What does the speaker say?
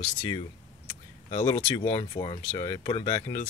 Was a little too warm for him, so I put him back into the